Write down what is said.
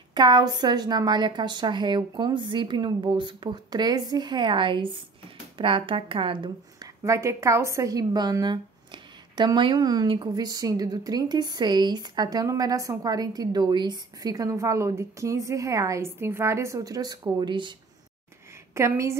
Calças na malha cacharel com zip no bolso por R$ 13 para atacado. Vai ter calça ribana, tamanho único, vestindo do 36 até a numeração 42, fica no valor de R$ 15, tem várias outras cores. Camisa